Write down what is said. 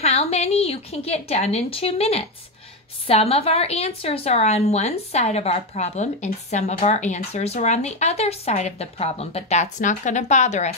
How many you can get done in 2 minutes. Some of our answers are on one side of our problem and some of our answers are on the other side of the problem, but that's not going to bother us.